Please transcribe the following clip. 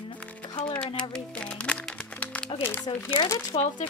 Color and everything. Okay, so here are the 12 different